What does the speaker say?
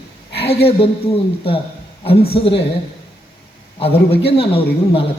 ಹೇಗೆ ಬಂತು ಅಂತ ಅನಿಸಿದ್ರೆ ಅದರ ಬಗ್ಗೆ ನಾನು ಅವರಿಗೆ ನಾಲ್ಕು.